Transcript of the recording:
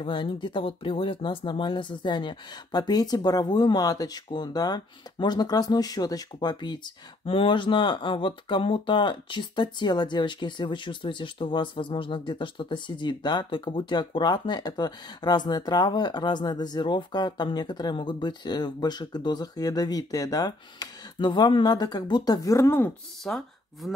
Они где-то вот приводят нас в нормальное состояние. Попейте боровую маточку, да, можно красную щеточку попить, можно вот кому-то чистотело, девочки, если вы чувствуете, что у вас, возможно, где-то что-то сидит, да, только будьте аккуратны, это разные травы, разная дозировка, там некоторые могут быть в больших дозах ядовитые, да, но вам надо как будто вернуться в